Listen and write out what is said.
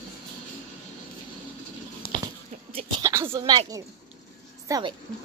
I'll smack you. Stop it.